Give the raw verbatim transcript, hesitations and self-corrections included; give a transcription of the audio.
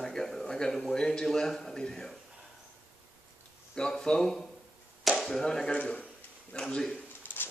I got no, I got no more energy left. I need help. Got the phone. Said, honey, I gotta go. That was it.